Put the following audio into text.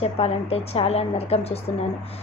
చెప్పాలంటే చాలా నరకం చూస్తున్నాను.